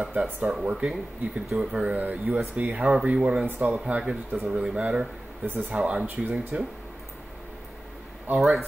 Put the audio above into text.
Let that start working. You can do it for a USB, however you want to install the package, it doesn't really matter. This is how I'm choosing to. Alright,